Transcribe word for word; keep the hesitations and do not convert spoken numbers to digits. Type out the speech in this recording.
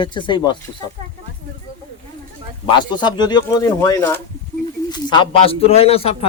হচ্ছে সেই বাস্তু সাপ। বাস্তু সাপ যদিও কোনোদিন হয় না, সাপ বাস্তুর হয় না, সাপ।